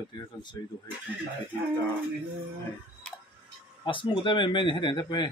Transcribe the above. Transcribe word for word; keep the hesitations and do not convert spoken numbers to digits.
Tih kan sawi duh hei chuan ka ti ta hei a smooth em em mai a ni hetiang te pawh hi.